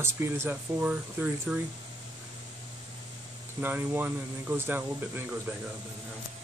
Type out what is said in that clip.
Speed is at 433 to 91, and then it goes down a little bit, and then it goes back up. And down.